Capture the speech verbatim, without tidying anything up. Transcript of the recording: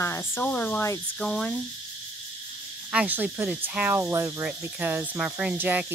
My solar lights going. I actually put a towel over it because my friend Jackie